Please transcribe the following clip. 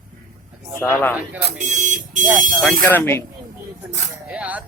சாலா Sankara மீன்.